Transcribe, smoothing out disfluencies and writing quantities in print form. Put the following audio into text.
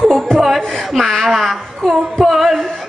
Gopal. Mala. Gopal.